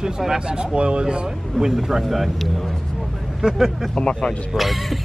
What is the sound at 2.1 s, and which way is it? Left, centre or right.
Speech, centre.